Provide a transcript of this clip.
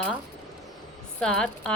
7।